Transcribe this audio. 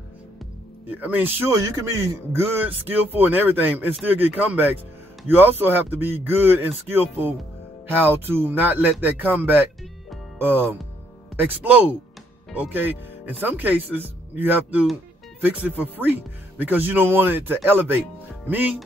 I mean, sure, you can be good, skillful, and everything and still get comebacks. You also have to be good and skillful how to not let that comeback explode, okay? In some cases, you have to fix it for free because you don't want it to elevate. Me,